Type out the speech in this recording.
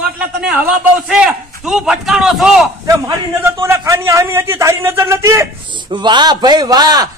એટલે તને હવા બહુ છે, તું ભટકાણો છો. તે મારી નજર તો ઓલા કાની આમી હતી, તારી નજર નથી. વાહ ભાઈ વાહ.